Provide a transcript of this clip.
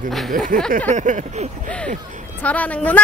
드는데. 잘하는구나.